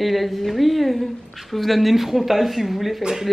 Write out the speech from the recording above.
Et il a dit oui, je peux vous amener une frontale si vous voulez. Enfin, il a fait des